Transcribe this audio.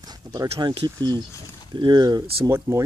But I try and keep the area somewhat moist.